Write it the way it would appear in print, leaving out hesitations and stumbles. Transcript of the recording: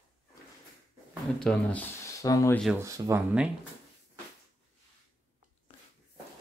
Это у нас санузел с ванной.